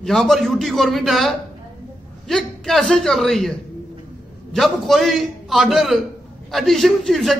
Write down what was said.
यहाँ पर UT government है, ये कैसे चल रही है? जब कोई order additional chief.